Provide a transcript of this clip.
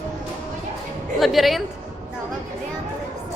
Лабіринт. Да, лабіринт.